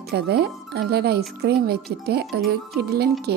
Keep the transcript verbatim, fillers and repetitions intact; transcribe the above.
അത് നല്ലൊരു ഐസ്ക്രീം വെച്ചിട്ട് ഒരു കിടിലൻ.